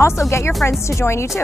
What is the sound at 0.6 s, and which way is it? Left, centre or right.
Speech, left.